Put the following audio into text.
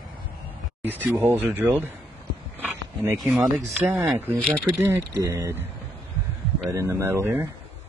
These two holes are drilled, and they came out exactly as I predicted. Right in the metal here.